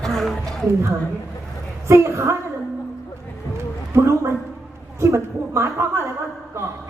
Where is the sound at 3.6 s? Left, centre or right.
Right.